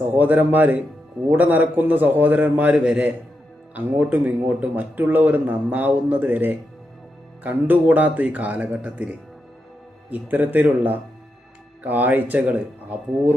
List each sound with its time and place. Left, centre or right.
0.1 s speech: right